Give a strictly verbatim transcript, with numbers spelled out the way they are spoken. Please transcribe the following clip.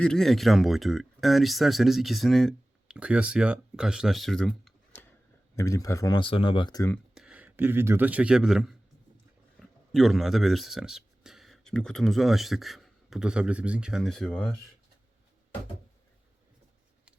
Biri ekran boyutu. Eğer isterseniz ikisini kıyasıya karşılaştırdım. Ne bileyim, performanslarına baktığım bir videoda çekebilirim. Yorumlarda belirtirseniz. Şimdi kutumuzu açtık. Burada tabletimizin kendisi var.